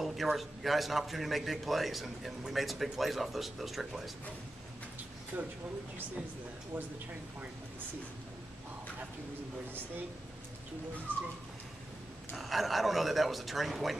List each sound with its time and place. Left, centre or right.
0.0 s a man's voice: centre
11.1 s speech: right
12.4 s a man's voice: centre